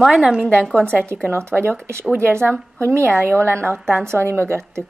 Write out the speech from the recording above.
Majdnem minden koncertjükön ott vagyok, és úgy érzem, hogy milyen jó lenne ott táncolni mögöttük.